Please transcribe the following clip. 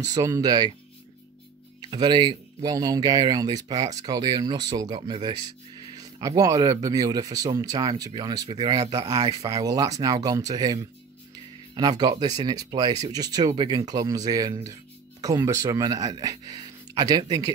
Sunday. A very well-known guy around these parts called Ian Russell got me this. I've wanted a Bermuda for some time, to be honest with you. I had that iFi. Well, that's now gone to him. And I've got this in its place. It was just too big and clumsy and cumbersome, and I don't think